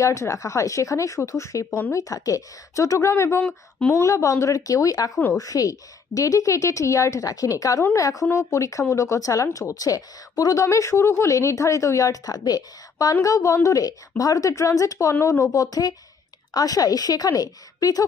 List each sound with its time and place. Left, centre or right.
0.0 s a woman's voice: left